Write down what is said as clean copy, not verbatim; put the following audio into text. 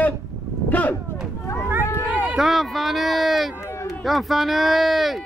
Go! Come on, Fanny! Come on, Fanny!